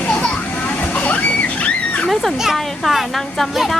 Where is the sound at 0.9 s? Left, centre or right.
Left.